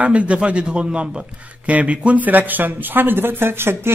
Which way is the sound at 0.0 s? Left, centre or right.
Centre.